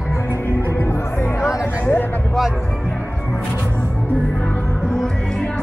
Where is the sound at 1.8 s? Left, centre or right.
Left.